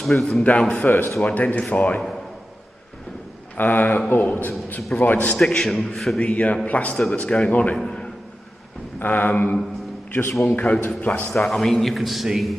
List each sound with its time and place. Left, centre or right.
0.0 s speech: centre
0.5 s a man's voice: left
0.8 s a man's voice: left
1.2 s a man's voice: left
3.5 s a man's voice: left
5.3 s a man's voice: centre
6.1 s a man's voice: left
7.4 s a man's voice: left
7.7 s a man's voice: centre
9.0 s a man's voice: left
11.3 s a man's voice: centre